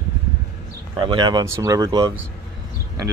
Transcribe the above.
Probably have on some rubber gloves. And